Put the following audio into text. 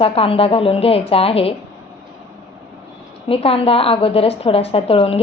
कांदा घालून घ्यायचा आहे. मी कांदा अगोदरच थोडासा तळून.